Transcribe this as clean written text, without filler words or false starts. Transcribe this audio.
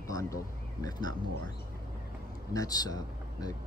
Bundle, if not more. And that's the